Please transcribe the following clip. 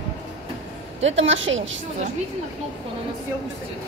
То это мошенничество. Все, нажмите на кнопку, она нас пустит.